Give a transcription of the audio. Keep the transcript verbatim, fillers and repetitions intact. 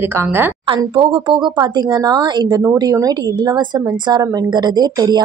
இருக்காங்க. அண்ட் போக போக பார்த்தீங்கன்னா இந்த நூறு யூனிட் இலவச மின்சாரம் என்கிறதே தெரியாம.